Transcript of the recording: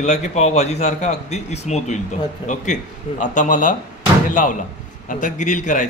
की पावभाजी सारखा अगदी स्मूथ होईल तो. ओके, आता मला हे लावला, आता ग्रिल करायचं.